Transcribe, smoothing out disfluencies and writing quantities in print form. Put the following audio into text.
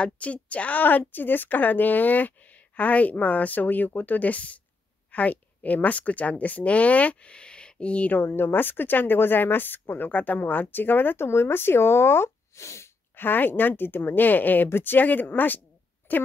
あっちっちゃあっちですからね。はい。まあ、そういうことです。はい。マスクちゃんですね。イーロンのマスクちゃんでございます。この方もあっち側だと思いますよ。はい。なんて言ってもね、ぶち上げて。